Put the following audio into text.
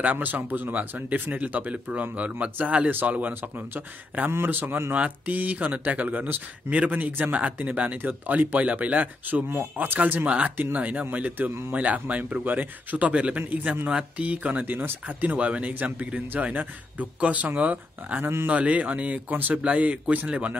राम्रोसँग बुझ्नु भएको छ भने डेफिनेटली तपाईँले प्रब्लमहरू मजाले सल्भ गर्न सक्नुहुन्छ। राम्रोसँग नआत्तिकन ट्याकल गर्नुहोस्। मेरो पनि इक्जाममा आत्तिने बानी थियो अलि पहिला पहिला, सो म आजकल चाहिँ म आत्तिन्न होइन, मैले आफूमा इम्प्रुभ गरेँ। सो तपाईँहरूले पनि इक्जाम नआत्तिकन दिनुहोस्, आत्तिनु भयो भने इक्जाम बिग्रिन्छ होइन। ढुक्कसँग आनन्दले अनि कन्सेप्टलाई क्वेसनले भन्न।